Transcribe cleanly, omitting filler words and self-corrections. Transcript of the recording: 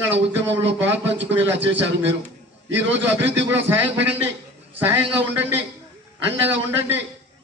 ఉద్యమంలో పాల్పంచుకునేలా చేశారు మీరు. ఈ రోజు అభివృద్ధి కూడా సహాయపడండి, సహాయంగా ఉండండి, అండగా ఉండండి.